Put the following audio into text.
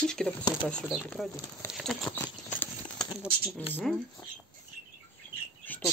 Книжки, допустим, сюда, тетради. Вот написано. Угу. Что?